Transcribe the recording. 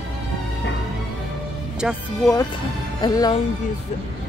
Just walk along this.